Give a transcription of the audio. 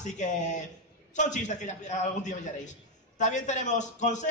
Así que son chistes que ya algún día veréis. También tenemos consejos.